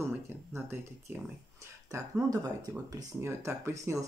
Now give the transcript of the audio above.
Думайте над этой темой. Так, ну давайте вот приснилось.